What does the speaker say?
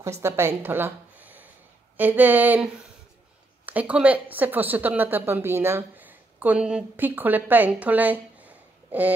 Questa pentola ed è come se fosse tornata bambina, con piccole pentole.